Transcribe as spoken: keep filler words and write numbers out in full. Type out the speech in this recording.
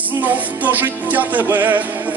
Знов до життя тебе.